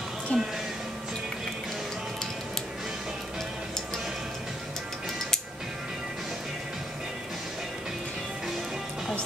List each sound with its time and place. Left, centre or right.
0.3 s music: centre